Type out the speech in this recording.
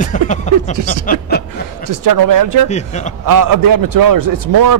Just general manager of the Edmonton Oilers. It's more